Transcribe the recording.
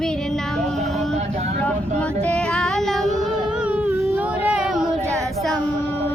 নবীর নাম রহমতে আলম নূরে মুজাসম।